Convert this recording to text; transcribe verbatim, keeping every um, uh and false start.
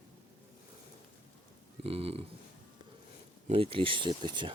М. Ну і кліщ сипеться.